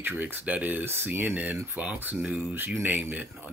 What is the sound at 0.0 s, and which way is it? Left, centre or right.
Speech, right.